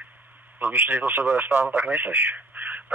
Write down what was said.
No, když to sebe nestáhnu, tak nejseš.